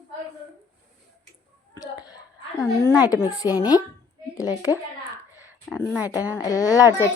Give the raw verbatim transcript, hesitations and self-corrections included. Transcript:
നന്നായിട്ട് മിക്സ് ചെയ്യാൻ ഇതിലേക്ക് നന്നായിട്ട് ഞാൻ എല്ലായിടത്തും.